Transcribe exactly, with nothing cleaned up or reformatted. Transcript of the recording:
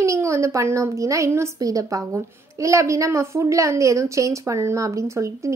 ஈவினிங்கும் வந்து பண்ணோம் அப்படின்னா இன்னும் ஸ்பீடப் ஆகும். இல்லை அப்படின்னா நம்ம ஃபுட்டில் வந்து எதுவும் சேஞ்ச் பண்ணணுமா அப்படின்னு சொல்லிட்டு.